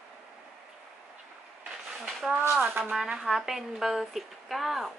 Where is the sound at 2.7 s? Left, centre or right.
Right.